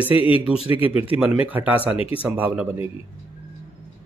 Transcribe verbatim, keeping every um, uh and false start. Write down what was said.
से एक दूसरे के प्रति मन में खटास आने की संभावना बनेगी।